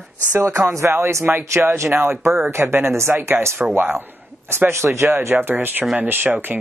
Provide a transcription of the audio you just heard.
Silicon Valley's Mike Judge and Alec Berg have been in the zeitgeist for a while, especially Judge after his tremendous show King.